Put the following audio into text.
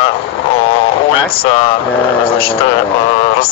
Улица, значит,